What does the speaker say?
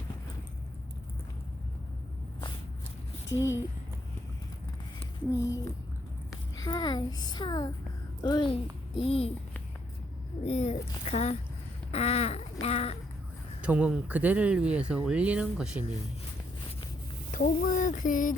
지, 위, 하, 서, 울, 이, 으, 가, 아, 나. 종은 그대를 위해서 울리는 것이니. 동을.